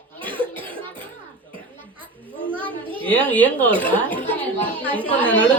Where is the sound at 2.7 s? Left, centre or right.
Centre.